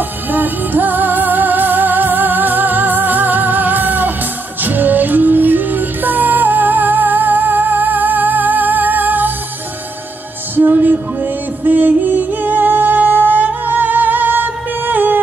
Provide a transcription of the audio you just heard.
难逃。这一棒，叫你灰飞烟灭。